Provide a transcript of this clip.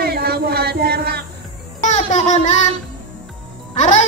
Tokona. Arai.